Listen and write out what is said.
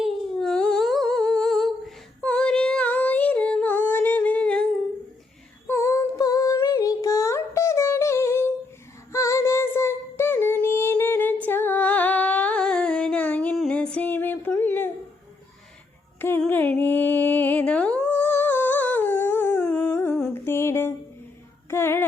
ஓ, ஒரு ஆயிரம் வானவில்ல உன் பூவிழி காட்டுதடே. அத சட்டனு நீ நினைச்சா நான் என்ன செய்வேன் புள்ள? கண்கள் ஏதோ தேட.